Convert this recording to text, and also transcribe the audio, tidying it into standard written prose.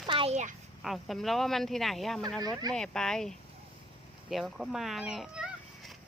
ไปอ่ะ เอาสำล้อมันที่ไหนอะมันเอารถแม่ไป เดี๋ยวมันก็มาแหละ